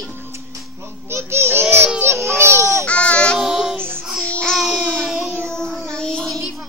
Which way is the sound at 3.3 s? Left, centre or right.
Centre.